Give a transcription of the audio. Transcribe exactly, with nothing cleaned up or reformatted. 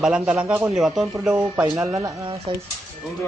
Balanta lang ka kung liwaton pero daw final na na ah, size.